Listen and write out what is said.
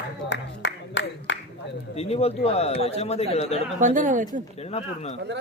तिन्ही बॉल तू याच्यामध्ये खेळला, दडपण. 15 खेळ ना पूर्ण.